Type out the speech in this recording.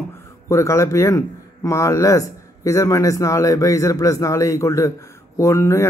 ஒரு கலப்பு எண் modulus z minus 4 by z plus 4 equal to 1.